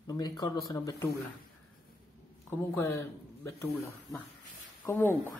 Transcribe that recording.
Non mi ricordo se è una betulla. Comunque, betulla, ma comunque.